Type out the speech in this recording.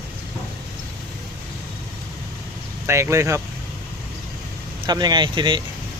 แตกเลยครับ ทำยังไงทีนี้